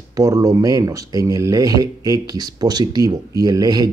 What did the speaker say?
Por lo menos en el eje X positivo y el eje